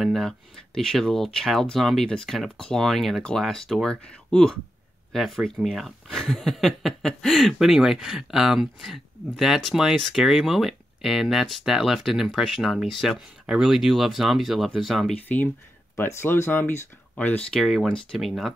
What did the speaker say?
When they show the little child zombie that's kind of clawing at a glass door. Ooh, that freaked me out. But anyway, that's my scary moment, and that left an impression on me. So I really do love zombies. I love the zombie theme, but slow zombies are the scary ones to me, not